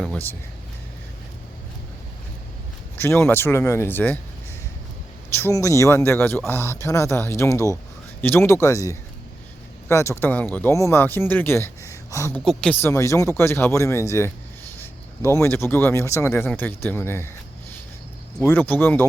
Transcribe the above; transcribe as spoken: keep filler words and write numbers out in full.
거지. 균형을 맞추려면 이제 충분히 이완돼 가지고 아, 편하다, 이 정도, 이 정도까지가 적당한 거. 너무 막 힘들게 아, 못 걷겠어 막 이 정도까지 가버리면 이제 너무 이제 부교감이 활성화된 상태이기 때문에 오히려 부교감 너무.